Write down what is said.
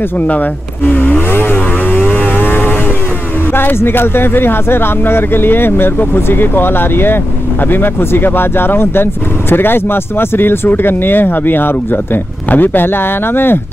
नहीं सुनना मैं। गाइस निकलते हैं फिर यहाँ से रामनगर के लिए। मेरे को खुशी की कॉल आ रही है, अभी मैं खुशी के पास जा रहा हूँ। Then फिर गाइस मस्त मस्त रील शूट करनी है, अभी यहाँ रुक जाते हैं। अभी पहले आया ना मैं।